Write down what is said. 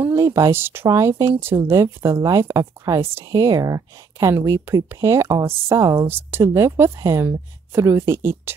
Only by striving to live the life of Christ here can we prepare ourselves to live with Him through the